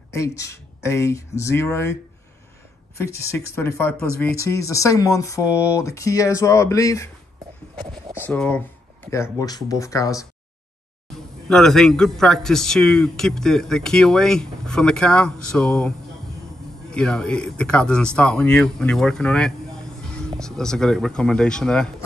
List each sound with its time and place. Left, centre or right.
0.1 s speech: centre
3.0 s speech: centre
7.7 s speech: centre
8.3 s a man's voice: centre
11.4 s a man's voice: centre
16.9 s a man's voice: centre